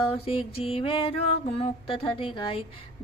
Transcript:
કૌશિક જીવે રોગ મુક્ત થતી કાયિક.